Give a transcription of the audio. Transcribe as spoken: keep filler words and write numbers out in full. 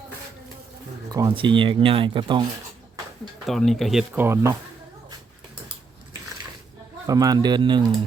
ก่อนสิแยกย้ายก็ต้อง ตอนนี้ก็เฮ็ดก่อนเนาะ ประมาณเดือนหนึ่ง.